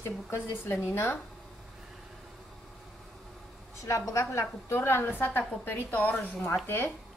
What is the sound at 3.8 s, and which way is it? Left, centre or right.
Speech, left.